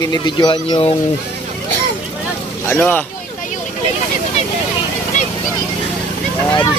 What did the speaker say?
Binibidyohan yung ano ah. Yan.